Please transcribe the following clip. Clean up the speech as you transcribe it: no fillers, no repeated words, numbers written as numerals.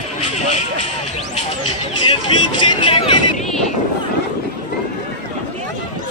If you did not get it.